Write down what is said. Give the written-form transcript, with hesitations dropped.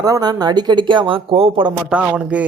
சரவணன் அடிக்கடிக்க அவன் கோவப்பட மாட்டான். அவனுக்கு.